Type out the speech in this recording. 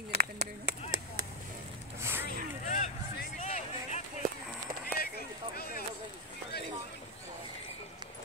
The defender, no?